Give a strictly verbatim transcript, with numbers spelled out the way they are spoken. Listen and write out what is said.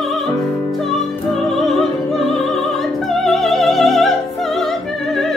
천군과 천사들.